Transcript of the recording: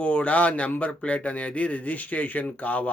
కూడా number plate అనేది registration కావాలి.